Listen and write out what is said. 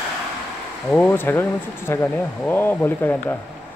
오, 잘 가면 쭉쭉 잘 가네요. 오, 멀리까지 간다.